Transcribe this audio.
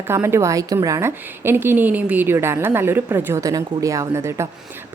Comment വായിക്കുമ്പോഴാണ് എനിക്ക് ഇനിയും video ഇടാനുള്ള നല്ലൊരു പ്രചോദനം കൂടിയാവുന്നത് കേട്ടോ.